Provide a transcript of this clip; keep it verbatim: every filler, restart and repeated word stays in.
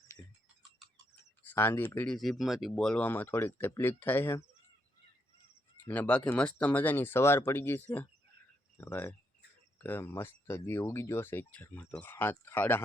સાંદી પીડી જીભમાંથી બોલવામાં થોડીક તકલીફ થાય છે. અને બાકી મસ્ત મજાની સવાર પડી ગઈ છે હવે, કે મસ્ત દી ઉગી ગયો છે. અત્યારમાં તો હાથ સાડા.